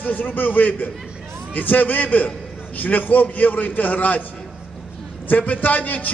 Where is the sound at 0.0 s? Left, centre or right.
Left.